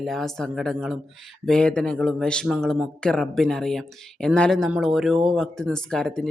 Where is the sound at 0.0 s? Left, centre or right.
Centre.